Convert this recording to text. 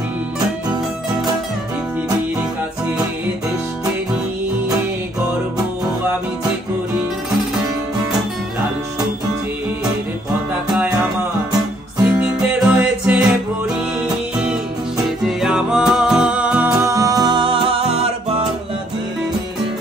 পৃথিবীর কাছে দেশকে নিয়ে গর্ব আমি যে করি, লাল সবুজের পতাকায় আমার স্মৃতিতে রয়েছে ভরি, সে যে আমার বাংলাদেশ।